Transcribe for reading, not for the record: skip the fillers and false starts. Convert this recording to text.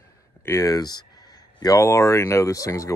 is, y'all already know this thing's going.